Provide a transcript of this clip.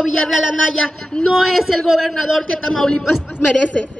Villarreal Anaya no es el gobernador que Tamaulipas merece.